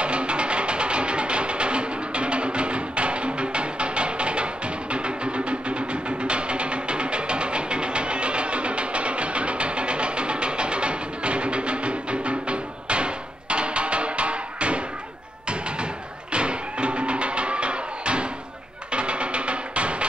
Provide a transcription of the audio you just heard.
(no speech)